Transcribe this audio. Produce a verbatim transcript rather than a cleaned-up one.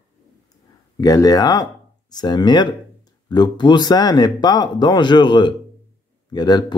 قال لها سمير: le poussin n'est pas dangereux. قال.